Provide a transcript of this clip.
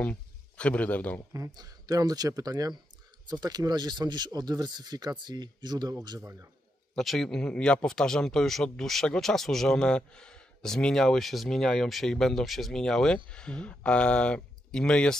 hybrydę w domu. To ja mam do Ciebie pytanie. Co w takim razie sądzisz o dywersyfikacji źródeł ogrzewania? Znaczy, ja powtarzam to już od dłuższego czasu, że one zmieniały się, zmieniają się i będą się zmieniały. I my